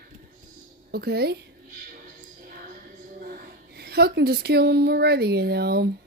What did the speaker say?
Okay. I can just kill him already, you know.